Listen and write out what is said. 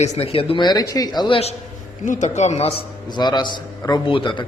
Корисних, я думаю, речей, але ж ну така в нас зараз робота.